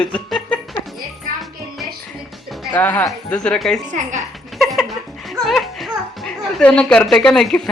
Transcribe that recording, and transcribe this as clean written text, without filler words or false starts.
एक काम केल्याशिवाय दुसरं काय? हा, दुसरं काही सांगा. त्यांना करते का नाही की.